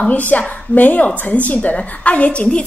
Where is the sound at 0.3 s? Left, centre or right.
Left.